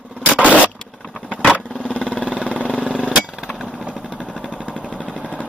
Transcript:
(no speech)